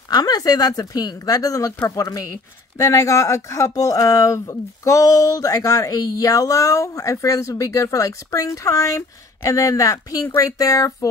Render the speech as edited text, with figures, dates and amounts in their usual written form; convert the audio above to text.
I'm going to say that's a pink. That doesn't look purple to me. Then I got a couple of gold. I got a yellow. I figured this would be good for like springtime. And then that pink right there.